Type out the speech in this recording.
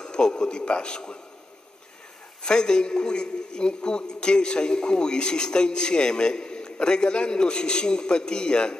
Poco di Pasqua. Fede Chiesa in cui si sta insieme regalandosi simpatia.